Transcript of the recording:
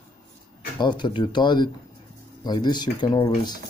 After you tied it like this, you can always